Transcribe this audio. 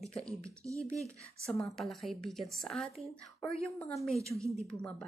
Kaibig-ibig, sa mga palakaibigan sa atin, or yung mga medyo hindi bumaba.